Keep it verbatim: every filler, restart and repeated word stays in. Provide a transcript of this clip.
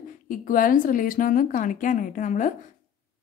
Equivalence റിലേഷനാണെന്ന് കാണിക്കാനായിട്ട് നമ്മൾ.